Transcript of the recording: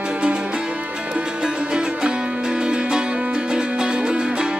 (no speech)